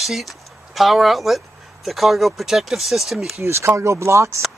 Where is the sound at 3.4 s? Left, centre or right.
Right.